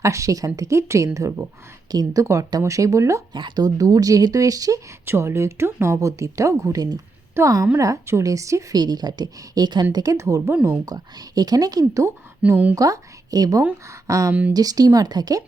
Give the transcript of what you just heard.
আর সেখান থেকেই ট্রেন ধরবো। কিন্তু কর্তামশাই বলল, এত দূর যেহেতু এসছি, চলো একটু নবদ্বীপটাও ঘুরে নিই। তো আমরা চলে এসেছি ফেরিঘাটে, এখান থেকে ধরবো নৌকা। এখানে কিন্তু নৌকা এবং যে স্টিমার থাকে।